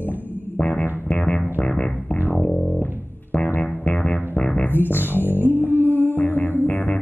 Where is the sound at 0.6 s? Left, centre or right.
Left.